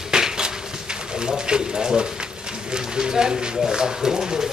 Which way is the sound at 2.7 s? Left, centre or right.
Centre.